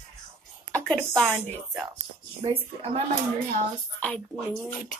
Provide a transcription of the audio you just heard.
I couldn't find it, so basically, I'm at my new house. I moved.